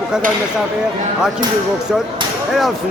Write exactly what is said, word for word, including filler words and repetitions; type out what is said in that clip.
Bu kadar mesafeye hakim bir boksör. Helal olsun.